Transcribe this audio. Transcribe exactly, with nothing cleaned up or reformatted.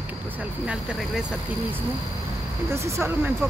Que pues al final te regresa a ti mismo. Entonces solo me enfoco.